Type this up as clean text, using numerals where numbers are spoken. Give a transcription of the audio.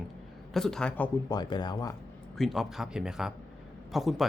และสุดท้ายพอคุณปล่อยไปแล้วอะ Queen of Cup เห็นไหมครับ พอคุณปล่อย